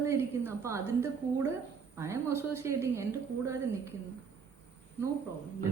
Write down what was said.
ഇരിക്കുന്നു. അപ്പൊ അതിന്റെ കൂടെ I am associating, എന്റെ കൂടെ ആര് നിൽക്കുന്നു, നോ പ്രോബ്ലം.